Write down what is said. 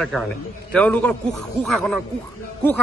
কাৰণে তেওঁলোকৰ সুশাসনৰ।